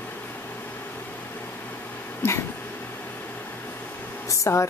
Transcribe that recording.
Sorry.